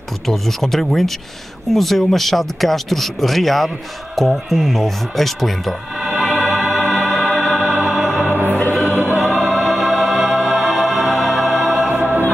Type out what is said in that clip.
Por todos os contribuintes, o Museu Machado de Castros reabre com um novo esplendor.